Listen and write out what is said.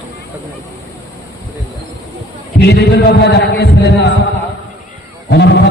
ᱠᱷᱮᱞ ᱵᱟᱠᱷᱨᱟ ᱡᱟᱦᱟᱸ ᱜᱮ ᱥᱮᱞᱮᱫ ᱨᱮᱱᱟᱜ ᱟᱥᱟ ᱢᱮᱱᱟᱜᱼᱟ, ᱚᱱᱟ ᱵᱟᱠᱷᱨᱟ᱾